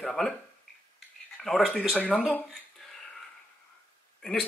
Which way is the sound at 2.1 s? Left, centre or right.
Left.